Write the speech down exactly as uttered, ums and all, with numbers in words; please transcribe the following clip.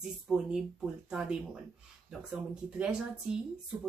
Disponib pou l tande moun. Donk se yon moun ki trè janti, sou.